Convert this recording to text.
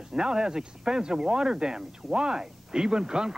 Now it has expensive water damage. Why? Even concrete.